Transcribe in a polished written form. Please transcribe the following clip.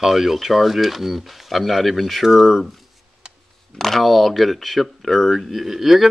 How you'll charge it, and I'm not even sure how I'll get it shipped, or you're going